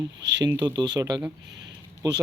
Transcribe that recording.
সিন্ধু 200 টাকা।